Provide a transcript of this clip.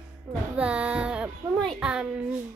The